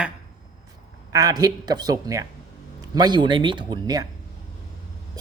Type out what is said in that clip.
อาทิตย์กับศุกร์เนี่ย มาอยู่ในมิถุนเนี่ย